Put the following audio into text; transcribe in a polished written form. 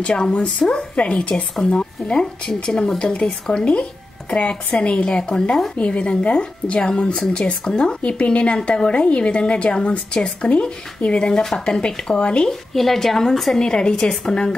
Jamuns ready చేసుకుందాం. ఇలా చిన్న చిన్న ముద్దలు తీసుకోండి, క్రాక్స్ అనేవి లేకుండా ఈ విధంగా జామున్స్ చేసుకుందాం. ఈ పిండినంతా కూడా ఈ విధంగా జామున్స్ చేసుకుని ఈ విధంగా పక్కన పెట్టుకోవాలి. ఇలా జామున్స్ అన్ని రెడీ చేసుకున్నాం.